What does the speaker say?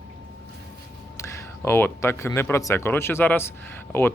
От, так не про це. Коротше, зараз. От.